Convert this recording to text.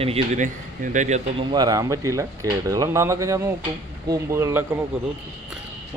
എനിക്കിതിന്റെ അരിയത്തൊന്നും വരാൻ പറ്റിയില്ല. കേടുകളുണ്ടാന്നൊക്കെ ഞാൻ നോക്കും, കൂമ്പുകളിലൊക്കെ നോക്കും. ഇത്.